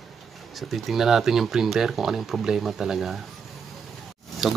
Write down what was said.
So titingnan natin yung printer kung ano yung problema talaga. So